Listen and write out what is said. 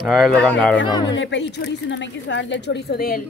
Ay, lo ganaron, no. Le pedí chorizo y no me quiso dar del chorizo de él.